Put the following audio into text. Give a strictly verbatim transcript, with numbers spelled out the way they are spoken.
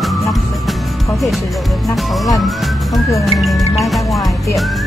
Năm, có thể sử dụng được năm sáu lần. Thông thường mình mang ra ngoài tiện.